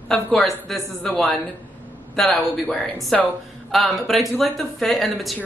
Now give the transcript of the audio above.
Of course, this is the one that I will be wearing. So, but I do like the fit and the material.